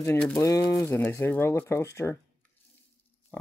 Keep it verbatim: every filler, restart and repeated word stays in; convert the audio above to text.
And your blues, and they say roller coaster.